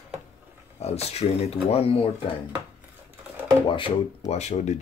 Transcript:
I'll strain it one more time. Wash out the